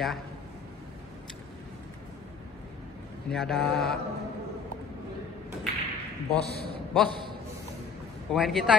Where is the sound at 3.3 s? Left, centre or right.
Centre.